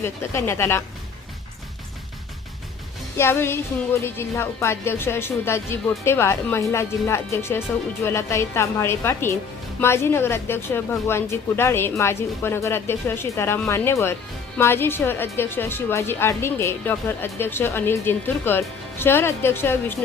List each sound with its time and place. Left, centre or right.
0.0 s a woman's voice: centre
3.2 s a woman's voice: centre